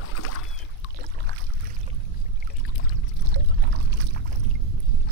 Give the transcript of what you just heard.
(no speech)